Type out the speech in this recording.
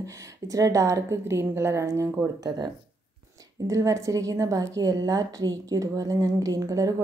ഇച്ചിരി dark green കളറാണ് ഞാൻ കൊടുത്തത്. ഇതിൽ വരച്ചിരിക്കുന്ന ബാക്കി എല്ലാ ട്രീക്കും ഇതുപോലെ ഞാൻ ഗ്രീൻ കളർ.